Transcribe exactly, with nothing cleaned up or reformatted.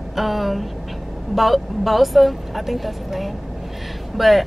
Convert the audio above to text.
Um, Bo Bosa, I think that's his name. But